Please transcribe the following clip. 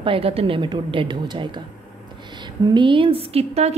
پائے گا تے نیماٹوڈ ڈیڈ ہو جائے گا۔ مینز کیتا۔